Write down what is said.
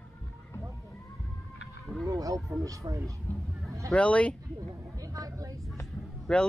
With a little help from his friends. Really? In high places. Really?